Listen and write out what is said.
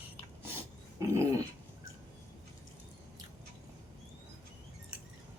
(no speech)